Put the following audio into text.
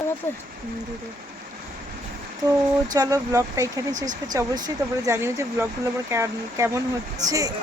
তো চলো ব্লগটা এখানে শেষ করছি। অবশ্যই তোমরা জানিও যে ব্লগগুলো আমার কেমন হচ্ছে।